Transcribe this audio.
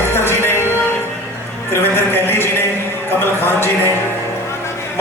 अख्तर जी ने, कुलविंदर कैली जी ने, कमल खान जी ने।